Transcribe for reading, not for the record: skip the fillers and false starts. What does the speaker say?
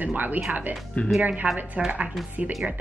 Why we have it. We don't have it so I can see that you're at the